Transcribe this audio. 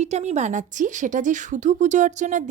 আমি বানাচ্ছি সেটা যে শুধু পুজো অর্চনার।